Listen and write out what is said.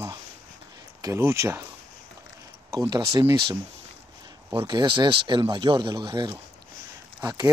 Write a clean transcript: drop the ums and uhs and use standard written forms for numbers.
Que lucha contra sí mismo, porque ese es el mayor de los guerreros. Aquel.